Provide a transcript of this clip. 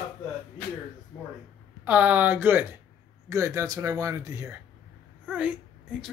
Off the heater this morning. Good. Good. That's what I wanted to hear. All right. Thanks.